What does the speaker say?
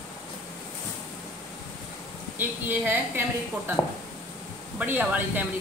एक ये है कैमरिक कॉटन, बढ़िया वाली कैमरिक।